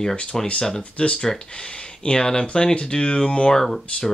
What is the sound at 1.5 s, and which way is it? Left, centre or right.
Speech, left.